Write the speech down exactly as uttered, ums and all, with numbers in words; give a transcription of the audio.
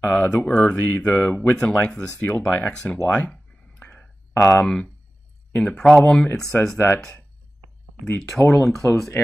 uh, the, or the, the width and length of this field by x and y. Um, in the problem, it says that the total enclosed